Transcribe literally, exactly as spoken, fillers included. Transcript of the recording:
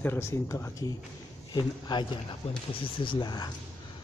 Este recinto aquí en Ayala. Bueno, pues esta es la